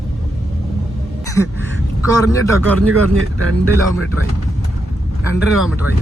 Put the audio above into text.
കുറഞ്ഞിട്ടോ, കുറഞ്ഞ് കുറഞ്ഞ് 2 കിലോമീറ്ററായി, 2.5 കിലോമീറ്ററായി.